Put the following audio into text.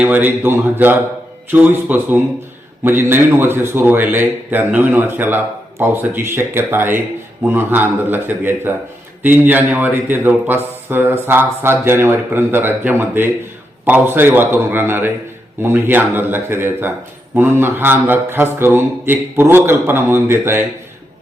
जानेवारी 2024 पासून म्हणजे नवीन वर्ष सुरू व्हायलंय, त्या नवीन वर्षाला पावसाची शक्यता आहे, म्हणून हा अंदाज लक्षात घ्यायचा. 3 जानेवारी ते जवळपास 6-7 जानेवारीपर्यंत राज्यामध्ये पावसाळी वातावरण राहणार आहे, म्हणून ही अंदाज लक्षात घ्यायचा. म्हणून हा अंदाज खास करून एक पूर्वकल्पना म्हणून देत आहे.